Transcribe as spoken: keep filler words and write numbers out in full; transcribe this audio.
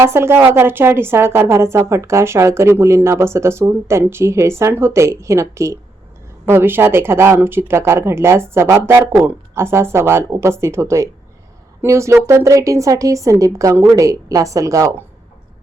लासलगाव आगाराच्या ढिसाळ कारभाराचा फटका शाळकरी मुलींना बसत असून त्यांची हेळसांड होते हे नक्की. भविष्यात एखादा अनुचित प्रकार घडल्यास जबाबदार कोण, असा सवाल उपस्थित होतोय. न्यूज लोकतंत्र एटीनसाठी संदीप गांगुर्डे, लासलगाव.